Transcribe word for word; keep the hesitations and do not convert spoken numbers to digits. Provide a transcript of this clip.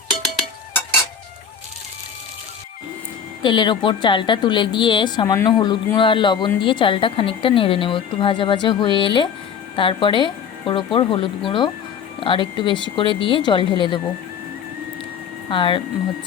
তেলের ওপর চালটা তুলে দিয়ে সামান্য হলুদ গুঁড়ো আর লবণ দিয়ে চালটা খানিকটা নেড়ে নেব। একটু ভাজা ভাজা হয়ে এলে তারপরে ওর ওপর হলুদ গুঁড়ো আর একটু বেশি করে দিয়ে জল ঢেলে দেবো। আর হচ্ছে।